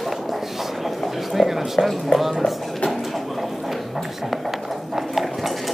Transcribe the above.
I was thinking of 7 Bob.